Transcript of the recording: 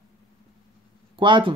4.